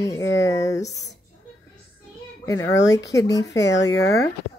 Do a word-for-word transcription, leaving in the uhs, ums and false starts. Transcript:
He is in early kidney failure.